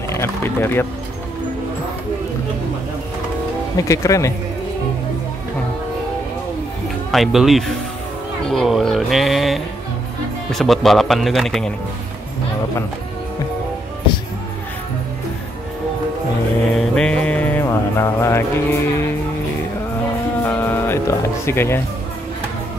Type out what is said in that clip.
RP Dariat. Ini kayak keren ya. I believe. Wow, ini bisa buat balapan juga nih kayaknya nih. Balapan. Ini mana lagi? Ah, itu aja sih kayaknya.